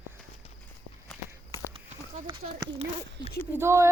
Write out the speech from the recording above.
Arkadaşlar yine iki Videoya.